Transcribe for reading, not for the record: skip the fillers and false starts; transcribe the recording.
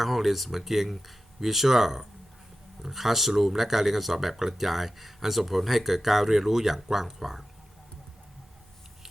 ห้องเรียนเสมือนจริง Virtual Classroom และการเรียนการสอนแบบกระจาย อันส่งผลให้เกิดการเรียนรู้อย่างกว้างขวาง